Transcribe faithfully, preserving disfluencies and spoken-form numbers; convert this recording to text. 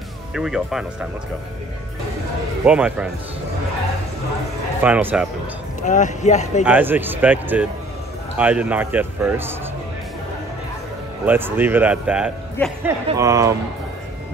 Here we go, finals time, let's go. Well, my friends, finals happened. Uh, yeah, they did. As expected, I did not get first. Let's leave it at that. Yeah. Um,